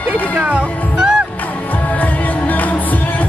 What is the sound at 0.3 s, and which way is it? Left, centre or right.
Speech, right.